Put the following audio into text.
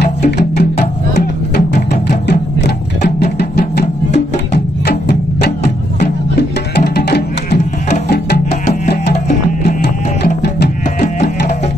(no speech)